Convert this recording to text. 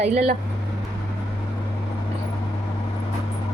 ഇല്ലല്ലോ.